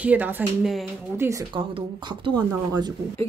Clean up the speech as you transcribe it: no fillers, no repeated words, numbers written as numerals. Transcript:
뒤에 나사 있네. 어디 있을까? 너무 각도가 안 나와가지고.